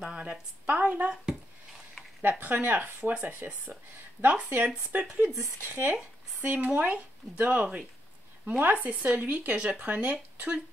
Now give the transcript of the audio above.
Dans la petite paille, là. La première fois, ça fait ça. Donc, c'est un petit peu plus discret, c'est moins doré. Moi, c'est celui que je prenais tout le